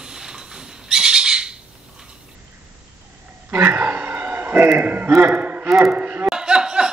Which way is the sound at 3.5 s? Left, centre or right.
Right.